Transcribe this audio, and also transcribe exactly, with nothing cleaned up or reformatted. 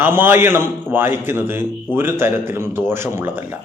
രാമായണം വായിക്കുന്നത് ഒരു തരത്തിലും ദോഷമുള്ളതല്ല.